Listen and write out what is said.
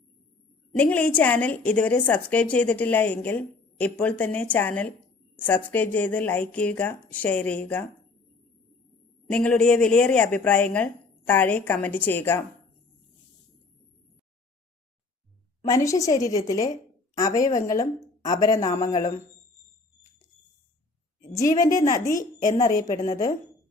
നിങ്ങൾ ഈ ചാനൽ ഇതുവരെ സബ്സ്ക്രൈബ് ചെയ്തിട്ടില്ല എങ്കിൽ ഇപ്പോൾ തന്നെ ചാനൽ സബ്സ്ക്രൈബ് ചെയ്ത് ലൈക്ക് ചെയ്യുക, ഷെയർ ചെയ്യുക. നിങ്ങളുടെ വിലയേറിയ അഭിപ്രായങ്ങൾ താഴെ കമൻറ്റ് ചെയ്യുക. മനുഷ്യ ശരീരത്തിലെ അവയവങ്ങളും അപരനാമങ്ങളും. ജീവന്റെ നദി എന്നറിയപ്പെടുന്നത്?